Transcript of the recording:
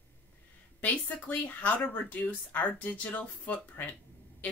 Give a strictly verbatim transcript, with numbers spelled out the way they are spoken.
Basically, how to reduce our digital footprint.